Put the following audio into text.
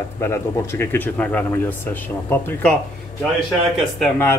Beledobok, csak egy kicsit megvárom, hogy összeessen a paprika. Ja, és elkezdtem már.